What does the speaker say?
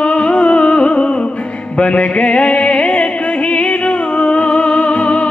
बन गया एक हीरो।